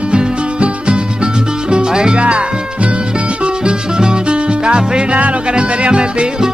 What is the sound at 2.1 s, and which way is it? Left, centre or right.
Music, right.